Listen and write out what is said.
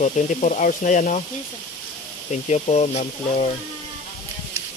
So, 24 hours na yan, no? Yes, sir. Thank you po, Ma'am Flor.